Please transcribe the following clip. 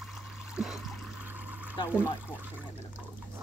That will like watching him in a pool.